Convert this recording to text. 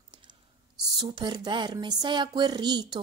Super verme, sei agguerrito.